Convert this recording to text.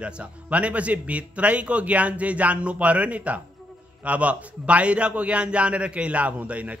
छ। भनेपछि भित्रैको ज्ञान चाहिँ जान्नु पर्यो नि त। अब बाहिरको ज्ञान जानेर केही लाभ हुँदैन।